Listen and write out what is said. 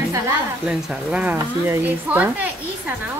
Ensalada. La ensalada, sí, ahí está. Ejote y zanahoria.